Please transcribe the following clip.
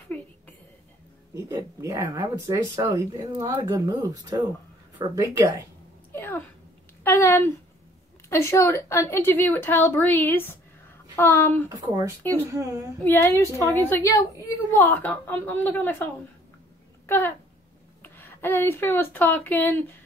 Pretty good. He did, yeah, I would say so. He did a lot of good moves, too, for a big guy. Yeah. And then I showed an interview with Tyler Breeze. Of course. He was, yeah, he was talking. He's like, yeah, you can walk. I'm looking at my phone. Go ahead. And then he's pretty much talking.